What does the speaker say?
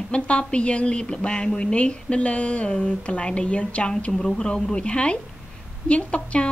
បន្ទាប់ពីយើងលាបល្បាយមួយនេះនៅលើកន្លែងដែលយើងចង់ជំរុះរោមរួចហើយ យើងទុកចោល។